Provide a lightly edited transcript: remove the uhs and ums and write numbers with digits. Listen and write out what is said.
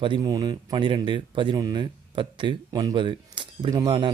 13, 12, 11, 10, 9 இப்படி நம்ம.